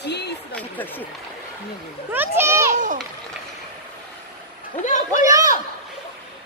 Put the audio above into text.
뒤에 있으라고. 그렇지! 벌려! 벌려!